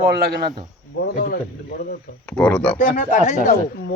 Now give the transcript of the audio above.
বড় লাগে না তো? বড় দাও। বড় দাও।